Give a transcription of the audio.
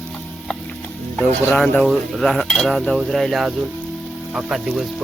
लवकर रांधावच राहिला अजून अख्खा दिवस.